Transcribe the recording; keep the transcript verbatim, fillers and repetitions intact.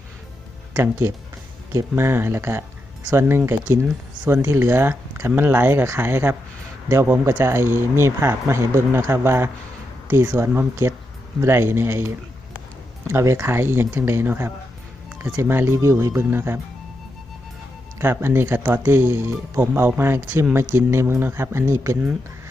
จั่งเก็บเก็บมาแล้วก็ส่วนหนึ่งก็กินส่วนที่เหลือคันมันหลายก็ขายครับ เดี๋ยวผมก็จะไอ้มีภาพมาให้เบิ่งนะครับ ว่าที่สวนผมเก็บได้เนี่ยไอ้เอาไปขายอีหยังจั่งใดเนาะครับ ก็จะมารีวิวให้เบิ่งนะครับ ครับ อันนี้ก็ตอนที่ผมเอามาชิมมากินในเมืองเนาะครับ อันนี้เป็น